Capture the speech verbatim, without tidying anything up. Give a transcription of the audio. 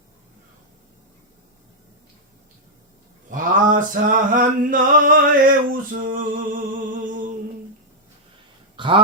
화사한 너의 웃음.